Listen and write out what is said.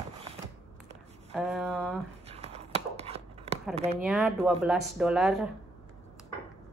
Harganya 12 dolar.